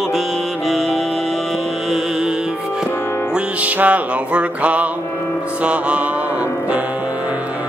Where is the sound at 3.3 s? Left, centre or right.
Right.